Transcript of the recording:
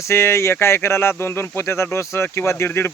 असे एका एकराला दोन दोन पोत्याचा डोस किंवा दीड दीड.